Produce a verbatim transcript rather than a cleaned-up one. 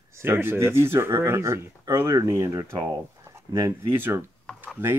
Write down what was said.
Seriously, so th- these are crazy. Er, er, earlier Neanderthal, and then these are later.